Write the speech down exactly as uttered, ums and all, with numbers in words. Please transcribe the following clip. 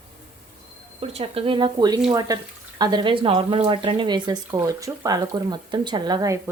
ఇప్పుడు చక్కగా ఇలా cooling water, otherwise normal water అని వేసేసుకోవచ్చు. పాలకూర మొత్తం చల్లగా అయిపోతుంది.